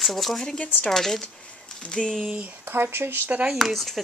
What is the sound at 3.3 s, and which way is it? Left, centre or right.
Speech, right.